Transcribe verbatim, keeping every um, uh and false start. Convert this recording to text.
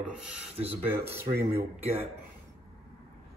There's about three mil gap.